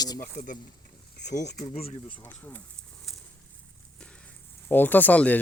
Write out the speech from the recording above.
Irmakta da soğuktur, buz gibi su, hasta olma. Olta sallayacağım.